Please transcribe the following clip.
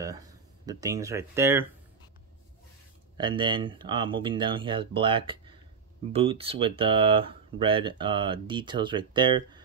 The things right there. And then moving down, he has black boots with the red details right there.